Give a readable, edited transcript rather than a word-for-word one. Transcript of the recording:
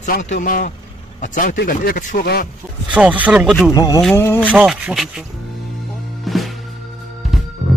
Chang te ma a chang te kan ek a chhuak a. So so salom ka du. So.